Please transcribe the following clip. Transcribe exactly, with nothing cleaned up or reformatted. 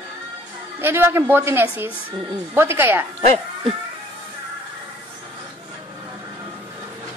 Eh, di ba aking bote ne, sis? Mm-mm. Bote kaya? Eh.